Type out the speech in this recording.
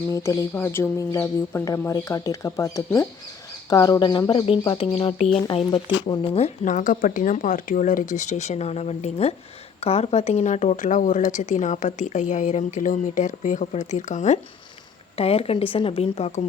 தெளிவாக ஜூமிங்கில் வியூ பண்ணுற மாதிரி காட்டியிருக்க, பார்த்துக்குங்க. காரோட நம்பர் அப்படின்னு பார்த்தீங்கன்னா TN 51ங்க. நாகப்பட்டினம் ஆர்டிஓவில் ரெஜிஸ்ட்ரேஷன் ஆன வண்டிங்க. கார் பார்த்தீங்கன்னா டோட்டலாக 1,45,000 கிலோமீட்டர் உபயோகப்படுத்தியிருக்காங்க. டயர் கண்டிஷன் அப்படின்னு பார்க்கும்.